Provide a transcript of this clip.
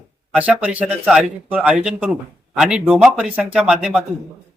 अशा परिषदांचं आयोजन करू आणि डोमा परिसंघच्या माध्यमातून.